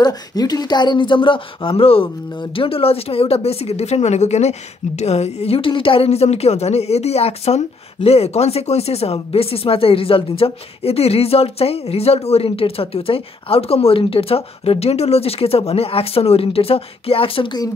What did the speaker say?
र युटिलिटारियनिजम र हाम्रो डिओन्टोलोजिस्टमा एउटा basic different भनेको के भने युटिलिटारियनिजमले के भन्छ भने यदि एक्सनले कन्सेक्वेन्सेस बेसिसमा चाहिँ रिजल्ट दिन्छ, यदि रिजल्ट चाहिँ रिजल्ट ओरिएन्टेड छ, त्यो चाहिँ आउटकम ओरिएन्टेड छ। र डिओन्टोलोजिस्ट के छ भने एक्सन ओरिएन्टेड छ कि एक्सनको।